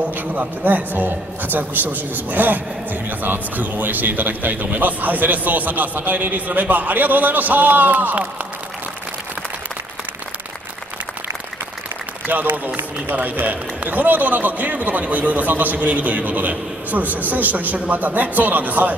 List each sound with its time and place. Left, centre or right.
0.3 s a man's voice: right
12.3 s a man's voice: right